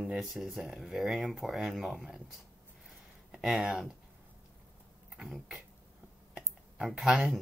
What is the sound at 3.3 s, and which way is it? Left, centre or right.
Speech, centre.